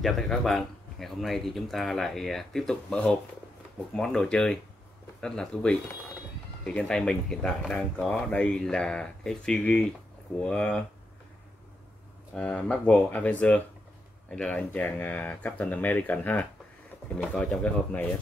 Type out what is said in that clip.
Chào tất cả các bạn, ngày hôm nay thì chúng ta lại tiếp tục mở hộp một món đồ chơi rất là thú vị. Thì trên tay mình hiện tại đang có đây là cái figure của Marvel Avengers, đây là anh chàng Captain America ha. Thì mình coi trong cái hộp này.